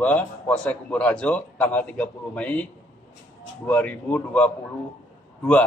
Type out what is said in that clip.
Polsek Umbulharjo tanggal 30 Mei 2022.